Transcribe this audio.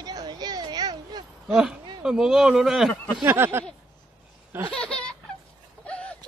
아, 먹어, 로레.